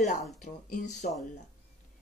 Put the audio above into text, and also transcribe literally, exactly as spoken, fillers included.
L'altro in solla.